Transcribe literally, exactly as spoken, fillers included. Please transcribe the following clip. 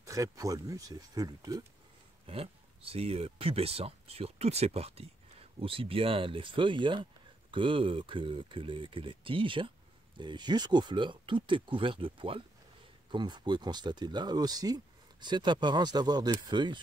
Très poilu, c'est veluteux, hein, c'est pubescent sur toutes ses parties, aussi bien les feuilles, hein, que, que, que, les, que les tiges, hein, jusqu'aux fleurs, tout est couvert de poils, comme vous pouvez constater là aussi, cette apparence d'avoir des feuilles.